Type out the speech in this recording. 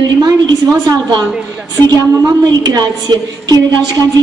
Rimane chi se vo' salvà, si chiamma Mamma d' 'e Grazie, chella ca scanza 'e